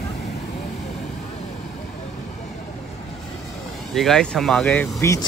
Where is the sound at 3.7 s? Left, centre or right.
Centre.